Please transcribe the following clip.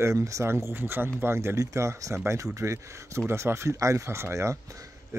Sagen, rufen Krankenwagen, der liegt da, sein Bein tut weh. So, das war viel einfacher, ja.